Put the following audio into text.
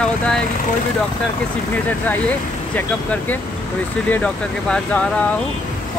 होता है कि कोई भी डॉक्टर के सिग्नेचर चाहिए चेकअप करके, तो इसीलिए डॉक्टर के पास जा रहा हूँ।